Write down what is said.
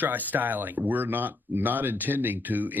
Styling. We're not intending to.